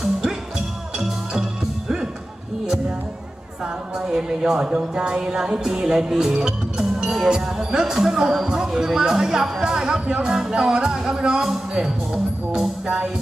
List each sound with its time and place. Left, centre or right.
0.0 s music: centre
3.6 s speech: centre
12.8 s music: centre